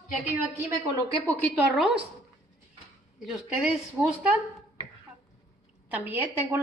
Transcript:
Ya que yo aquí me coloqué poquito arroz. Si ustedes gustan, también tengo.